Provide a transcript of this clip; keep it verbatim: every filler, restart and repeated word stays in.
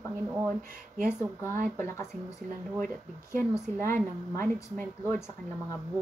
Panginoon. Yes, O God, palakasin mo sila, Lord, at bigyan mo sila ng management, Lord, sa kanilang mga buhay.